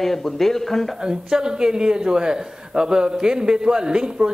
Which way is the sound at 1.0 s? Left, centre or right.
Centre.